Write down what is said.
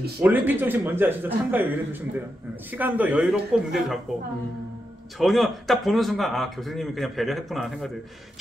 올림픽 정신 뭔지 아시죠? 참가 여유를 두시면 돼요. 시간도 여유롭고 문제도 작고. 전혀 딱 보는 순간 아, 교수님이 그냥 배려했구나 생각돼요.